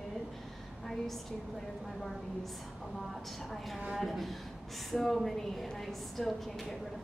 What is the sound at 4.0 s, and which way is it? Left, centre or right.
A woman's voice, centre.